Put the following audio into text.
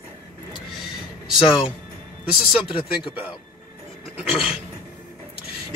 So, this is something to think about.